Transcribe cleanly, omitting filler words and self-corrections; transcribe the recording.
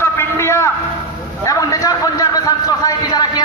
Of India এবং nature conservation society যারা।